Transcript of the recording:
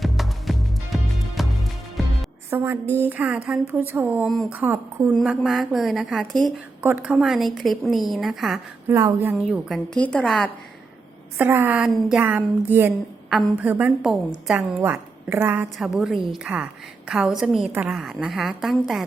สวัสดีค่ะท่านผู้ชมขอบคุณมากๆเลยนะคะ ที่กดเข้ามาในคลิปนี้นะคะ เรายังอยู่กันที่ตลาด สรานยามเย็นอำเภอบ้านโป่งจังหวัดราชบุรีค่ะ เขาจะมีตลาดนะคะ ตั้งแต่